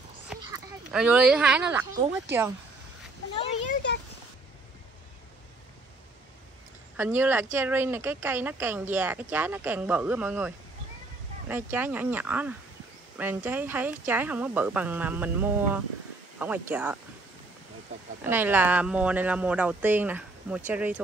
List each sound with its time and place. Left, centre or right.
0.3 s speech: centre
7.0 s speech: centre
18.2 s speech: centre